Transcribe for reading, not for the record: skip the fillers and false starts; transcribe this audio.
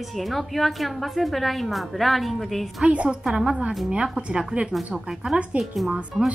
ルシエのピュアキャンバスブライマーブラーリングです。はい、そしたらまずはじめはこちらクレートの紹介からしていきます。この